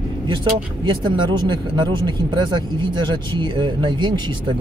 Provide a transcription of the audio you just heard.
Wiesz co, jestem na różnych imprezach i widzę, że ci najwięksi z tego